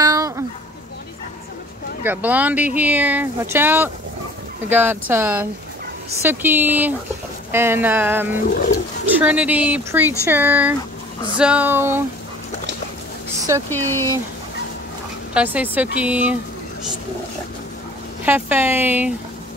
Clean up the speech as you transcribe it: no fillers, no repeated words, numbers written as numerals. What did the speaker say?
Out. We got Blondie here. Watch out. We got Sookie and Trinity, Preacher, Zoe, Sookie. Did I say Sookie? Hefe.